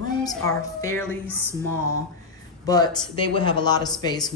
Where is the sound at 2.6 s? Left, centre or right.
Centre.